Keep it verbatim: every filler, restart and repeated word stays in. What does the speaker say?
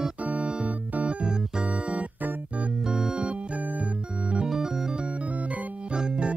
(no speech)